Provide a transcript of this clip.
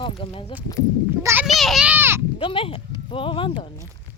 ગમે જો. ગમે હે. ગમે હે તો વાંધો નહીં.